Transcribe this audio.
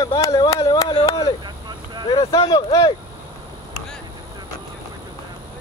Vale, vale, vale, vale. Regresamos, hey.